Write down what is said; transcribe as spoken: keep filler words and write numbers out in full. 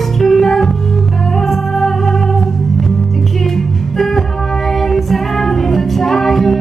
Remember to keep the lions and the tigers.